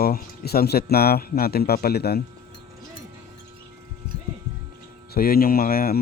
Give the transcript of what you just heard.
Isang set na natin papalitan. So yun yung